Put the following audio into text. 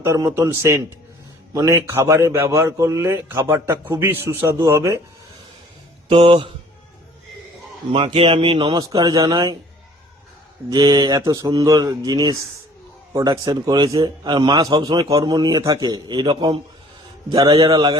মতন সেন্ট, মানে খাবারে ব্যবহার করলে খাবারটা খুবই সুস্বাদু হবে। তো মাকে আমি নমস্কার জানাই যে এত সুন্দর জিনিস প্রোডাকশন করেছে। আর মা সবসময় কর্ম নিয়ে থাকে, এইরকম যারা যারা লাগা।